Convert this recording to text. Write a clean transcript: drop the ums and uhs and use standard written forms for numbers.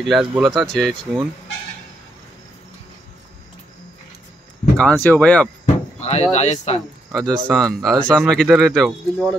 गिलास बोला था 6 स्पून। कहाँ से हो भाई आप? राजस्थान। राजस्थान। राजस्थान में किधर रहते हो?